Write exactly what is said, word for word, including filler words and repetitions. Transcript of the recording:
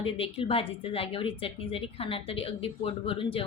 देखील भाजीच्या जागेवर ही चटणी जरी खाणार तरी अगदी पोट भरून जेवण.